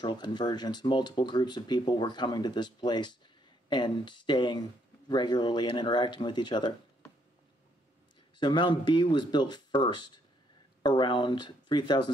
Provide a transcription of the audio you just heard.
Convergence. Multiple groups of people were coming to this place and staying regularly and interacting with each other. So Mound B was built first around 3,000.